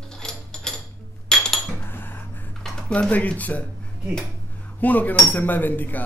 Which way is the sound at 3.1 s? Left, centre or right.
Left.